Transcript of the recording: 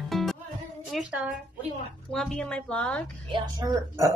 Come here, Star. What do you want? Want to be in my vlog? Yeah, sure.